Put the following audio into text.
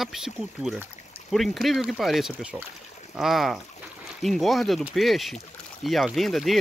Piscicultura. Por incrível que pareça, pessoal, a engorda do peixe e a venda dele.